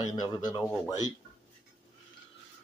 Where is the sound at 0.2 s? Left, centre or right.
Centre.